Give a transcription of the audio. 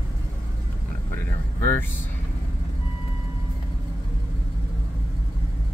I'm gonna put it in reverse.